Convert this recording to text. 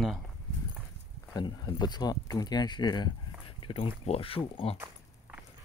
那很不错，中间是这种果树啊。